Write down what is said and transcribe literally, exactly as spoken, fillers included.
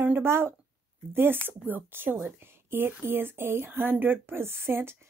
About, this will kill it. It is a hundred percent.